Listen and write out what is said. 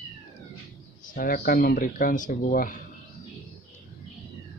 Saya akan memberikan sebuah